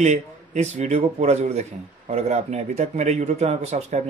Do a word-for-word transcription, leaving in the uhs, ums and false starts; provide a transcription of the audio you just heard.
लिए इस वीडियो को पूरा जरूर देखें और अगर आपने अभी तक मेरे यूट्यूब चैनल को सब्सक्राइब।